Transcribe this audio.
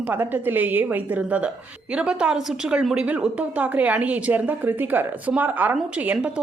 பதட்டத்திலேயே வைத்திருந்தது. 26 சுற்றுகள் முடிவில் உத்தவ் தாக்கரே அணியைச் சேர்ந்த கிருத்திகர் சுமார் 681